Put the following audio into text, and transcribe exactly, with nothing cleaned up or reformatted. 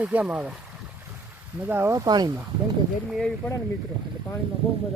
કેમ આવે, મજા આવે પાણીમાં, કેમ કે ગરમી એવી પડે ને મિત્રો, એટલે પાણીમાં બહુ મજા.